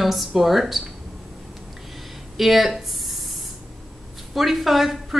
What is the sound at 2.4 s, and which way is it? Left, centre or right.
Speech, centre.